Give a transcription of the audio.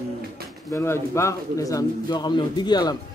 Benn waay ju baax ndeysaan joo xam ne wax digg yàlla.